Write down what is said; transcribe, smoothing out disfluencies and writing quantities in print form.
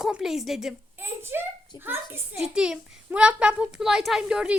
Komple izledim. Ece hangisi? Ciddiyim. Murat, ben Poppy Playtime gördü.